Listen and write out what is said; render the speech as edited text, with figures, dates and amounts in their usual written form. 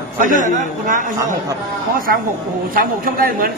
อายุเท่าไหร่นะคุณนะ 36ครับ เพราะ36โอ้โห36ชกได้เหมือน